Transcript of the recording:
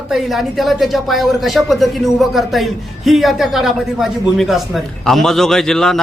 येईल आणि त्याला त्याच्या पायावर कशा पद्धतीने उभं करता येईल, ही या त्या काळामध्ये माझी भूमिका असणार आहे. अंबाजोगाई जिल्हा.